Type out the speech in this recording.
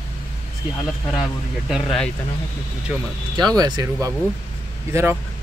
इसकी हालत ख़राब हो रही है, डर रहा है इतना है कि पूछो मत। क्या हुआ है शेरू बाबू, इधर आओ।